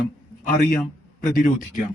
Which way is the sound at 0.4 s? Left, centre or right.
Left.